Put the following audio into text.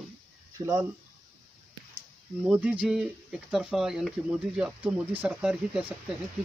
फिलहाल मोदी जी एक तरफा, यानी कि मोदी जी, अब तो मोदी सरकार ही कह सकते हैं।